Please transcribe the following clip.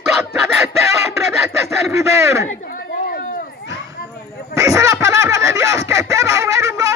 Contra de este hombre, de este servidor. Dice la palabra de Dios que Esteban era un